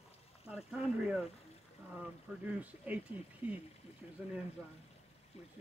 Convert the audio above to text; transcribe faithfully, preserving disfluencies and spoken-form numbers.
Mitochondria um, produce A T P, which is an enzyme, which